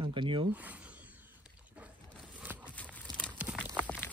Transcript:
なんか匂う？